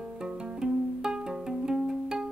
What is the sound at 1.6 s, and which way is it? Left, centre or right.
Music, centre.